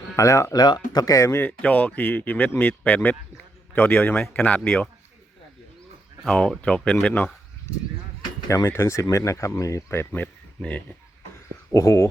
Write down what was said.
แล้วเถ้าแก่มีจอกี่เม็ดมี8 เม็ด จอเดียวใช่ไหมขนาดเดียว เอาจอเป็นเม็ดเนาะ ยังไม่ถึง10 เม็ดนะครับ มี8 เม็ดนี่ โอ้โห